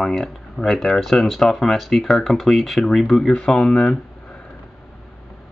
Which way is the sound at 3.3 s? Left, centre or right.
Centre.